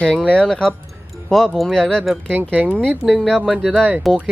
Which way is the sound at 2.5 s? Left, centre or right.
Centre.